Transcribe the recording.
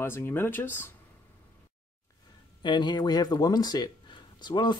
Your miniatures. And here we have the women's set. So one of the